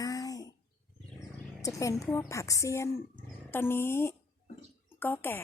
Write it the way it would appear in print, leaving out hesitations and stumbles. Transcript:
จะเป็นพวกผักเสี้ยน ตอนนี้ ก็แก่